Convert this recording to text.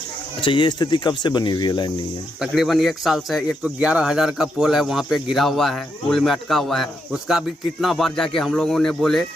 अच्छा, ये स्थिति कब से बनी हुई है, लाइन नहीं है? तकरीबन एक साल से। एक तो 11,000 का पोल है वहाँ पे गिरा हुआ है, पुल में अटका हुआ है, उसका भी कितना बार जाके हम लोगों ने बोले।